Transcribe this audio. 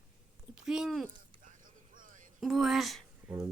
2000 bu var. Onu.